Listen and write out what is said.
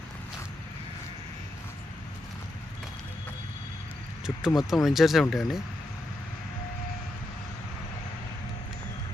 చుట్టూ మొత్తం వెంచర్సే ఉంటాయండి.